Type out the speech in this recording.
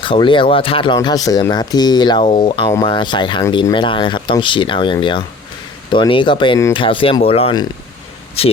เขาเรียกว่าธาตุรองธาตุเสริมนะครับ ที่เราเอามาใส่ทางดินไม่ได้นะครับ ต้องฉีดเอาอย่างเดียว ตัวนี้ก็เป็นแคลเซียมโบรอน ฉีด